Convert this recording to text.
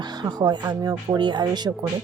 হয়, আমিও করি, আয়ুষও করে।